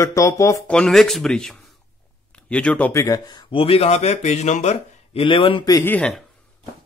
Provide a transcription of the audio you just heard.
Top of convex bridge, ये जो topic है वो भी कहां पे है, पेज नंबर 11 पे ही है।